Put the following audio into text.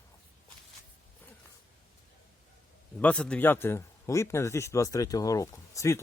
29 липня 2023 року. Світло.